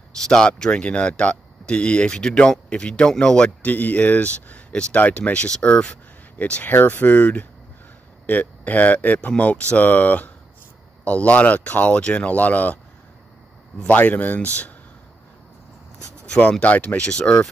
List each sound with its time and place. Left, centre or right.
0.1 s speech: centre
13.8 s speech: left
16.3 s speech: centre